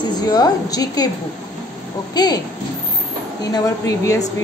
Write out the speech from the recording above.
This is your GK book. Okay. In our previous